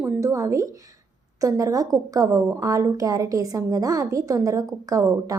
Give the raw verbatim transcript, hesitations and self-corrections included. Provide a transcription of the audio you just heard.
ముందు అవి తొందరగా కుక్ అవ్వవు. ఆలు క్యారెట్ వేసాం కదా, అవి తొందరగా కుక్ అవ్వవు.